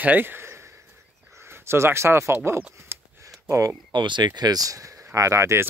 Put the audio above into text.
So Zach said, I thought, well, obviously, because I had ideas.